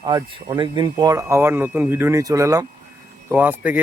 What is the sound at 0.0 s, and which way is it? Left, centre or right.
Speech, centre.